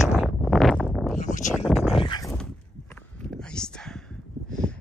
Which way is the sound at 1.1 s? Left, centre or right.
Left.